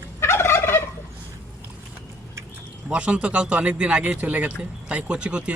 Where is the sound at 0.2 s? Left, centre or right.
Left.